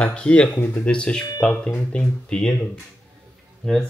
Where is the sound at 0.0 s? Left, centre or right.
Centre.